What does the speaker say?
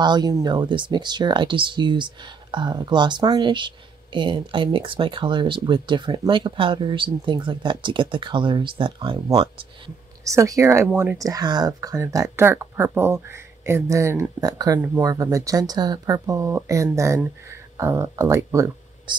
While you know this mixture, I just use gloss varnish and I mix my colors with different mica powders and things like that to get the colors that I want. So here I wanted to have kind of that dark purple and then that kind of more of a magenta purple and then a light blue.